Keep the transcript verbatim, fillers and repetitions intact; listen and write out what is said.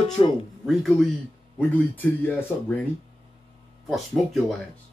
Shut your wrinkly, wiggly titty ass up, Granny. Before I smoke your ass.